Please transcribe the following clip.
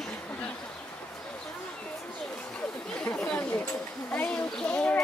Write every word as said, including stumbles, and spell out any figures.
Are you okay?